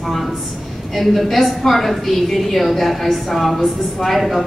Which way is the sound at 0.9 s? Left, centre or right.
Centre.